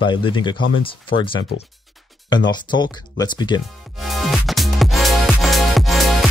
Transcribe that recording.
by leaving a comment, for example. Enough talk, let's begin.